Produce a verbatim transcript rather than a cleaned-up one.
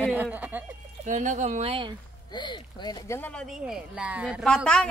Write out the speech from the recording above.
Pero no como ella. Bueno, yo no lo dije, la De patán.